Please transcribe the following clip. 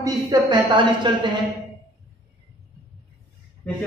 30 से 45 चलते हैं। जैसे।